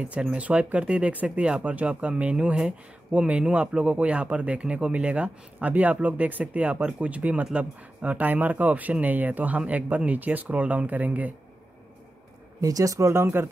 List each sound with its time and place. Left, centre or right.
0.0 s speech: right
12.8 s speech: right